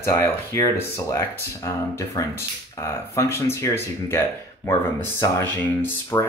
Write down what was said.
Dial here to select different functions here, so you can get more of a massaging spray.